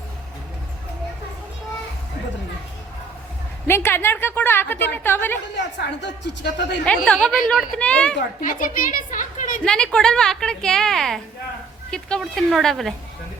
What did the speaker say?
ನಿಂಗೆ ಕನ್ನಡಕ ಕೊಡು, ಹಾಕತೀನಿ, ತಗೋಬಲ್ಲಿ. ಸಣ್ಣದು ಚಿಚ್ಕತ್ತದ. ಏ, ತಗೋಬಲ್ಲಿ, ನೋಡ್ತೀನಿ. ನನಗೆ ಕೊಡಲ್ವಾ ಹಾಕಳಕ್ಕೆ? ಕಿತ್ಕೊಬಿಡ್ತೀನಿ ನೋಡಬಲೆ.